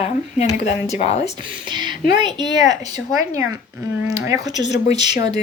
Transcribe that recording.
Я нікуди не дівалась. Ну і сьогодні я хочу зробити ще один.